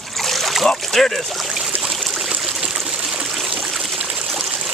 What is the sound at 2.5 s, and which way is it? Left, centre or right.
Stream, centre.